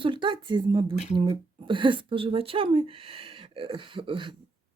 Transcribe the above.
Консультації з майбутніми споживачами.